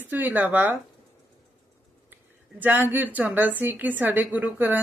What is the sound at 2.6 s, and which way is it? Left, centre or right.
Speech, right.